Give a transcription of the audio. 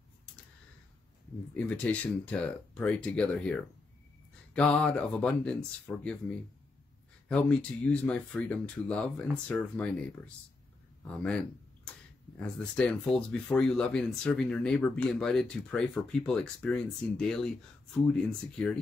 Invitation to pray together here. God of abundance, forgive me. Help me to use my freedom to love and serve my neighbors. Amen. As this day unfolds before you, loving and serving your neighbor, be invited to pray for people experiencing daily food insecurity.